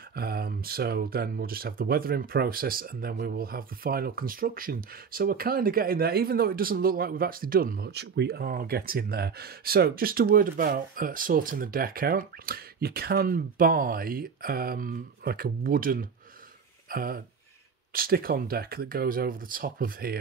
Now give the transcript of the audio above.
So then we'll just have the weathering process, and then we will have the final construction. So we're kind of getting there, even though it doesn't look like we've actually done much, we are getting there. So just a word about sorting the deck out. You can buy like a wooden stick-on deck that goes over the top of here.